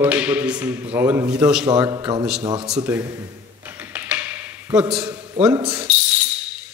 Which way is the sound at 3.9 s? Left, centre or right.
Centre.